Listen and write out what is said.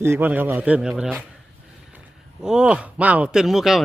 สี่คนครับ เอาเต้นครับวันนี้ครับ โอ้ มาเอาเต้นหมู่เก่า